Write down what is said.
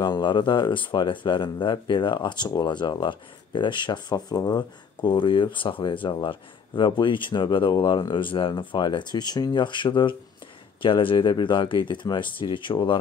Orqanları da öz fəaliyyətlərində belə açıq olacaqlar, belə şəffaflığı qoruyub saxlayacaqlar və bu ilk növbədə onların özlərinin fəaliyyəti üçün yaxşıdır. Gələcəkdə bir daha qeyd etmək istəyirik ki, onlar